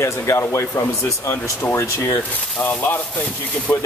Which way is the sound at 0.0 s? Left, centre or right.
Left.